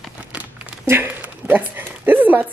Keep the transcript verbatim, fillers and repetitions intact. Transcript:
That's, this is my